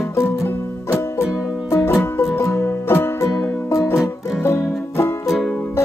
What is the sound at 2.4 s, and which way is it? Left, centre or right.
Music, left.